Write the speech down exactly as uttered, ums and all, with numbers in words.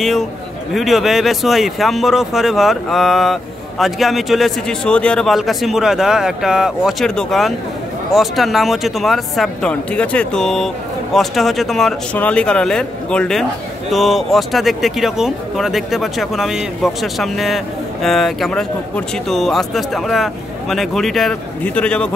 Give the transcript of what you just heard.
New video baby Sohai ফ্যামবরো forever. আজকে আমি চলে এসেছি সৌদি আরব আলকাসিম বুরাদা একটা ওয়াচের দোকান। ওয়াচটার নাম হচ্ছে তোমার স্যাপটন, ঠিক আছে? তো ওয়াচটা হচ্ছে তোমার সোনালি কালারের, গোল্ডেন। তো ওয়াচটা দেখতে কীরকম তোমরা দেখতে পাচ্ছ। এখন আমি বক্সের সামনে ক্যামেরা করছি। তো আস্তে আস্তে আমরা মানে ঘড়িটার ভিতরে যাব।